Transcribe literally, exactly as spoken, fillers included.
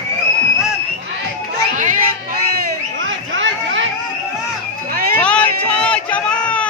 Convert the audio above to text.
ছয় ছয়।